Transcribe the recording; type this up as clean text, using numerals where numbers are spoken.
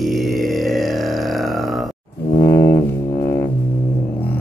Yeah.